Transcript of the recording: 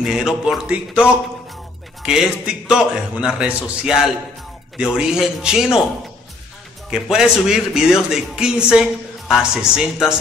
Dinero por TikTok. ¿Qué es TikTok? Es una red social de origen chino que puede subir videos de 15 a 60